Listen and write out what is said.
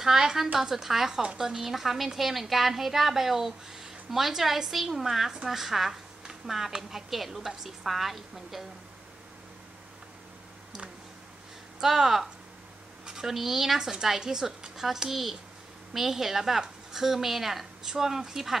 ท้ายขั้นตอนสุดท้ายของตัวนี้นะคะ Maintain เหมือนกัน Hydra Bio Moisturizing Mask นะคะ มาเป็นแพ็กเกจรูปแบบสีฟ้าอีกเหมือนเดิม ก็ ตัวนี้น่าสนใจที่สุดเท่าที่ เมย์เห็นแล้วแบบ คือเมย์เนี่ย ช่วงที่ผ่าน